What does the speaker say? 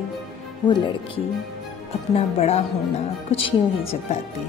वो लड़की अपना बड़ा होना कुछ यूं ही जताती।